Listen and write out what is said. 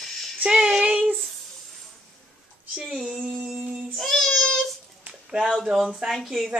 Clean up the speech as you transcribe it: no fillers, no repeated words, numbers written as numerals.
Cheese. Cheese. Cheese. Well done. Thank you very